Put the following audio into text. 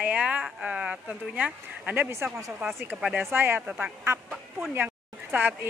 Tentunya Anda bisa konsultasi kepada saya tentang apapun yang saat ini.